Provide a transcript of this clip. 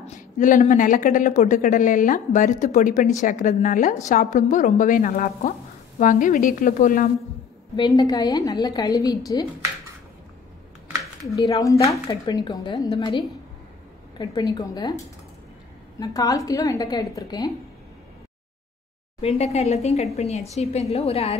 இதில் நம்ம நிலக்கடலை பொட்டுக்கடலை எல்லாம் வறுத்து பொடி பண்ணி சேர்க்கறதுனால சாப்பிடும்போது ரொம்பவே நல்லாயிருக்கும். வாங்க வீடியோக்குள்ளே போகலாம். வெண்டைக்காயை நல்லா கழுவிட்டு இப்படி ரவுண்டாக கட் பண்ணிக்கோங்க. இந்த மாதிரி கட் பண்ணிக்கோங்க. நான் 1/4 கிலோ வெண்டைக்காய் எடுத்திருக்கேன். வெண்டைக்காய் எல்லாத்தையும் கட் பண்ணியாச்சு. இப்போ இதில் ஒரு அரை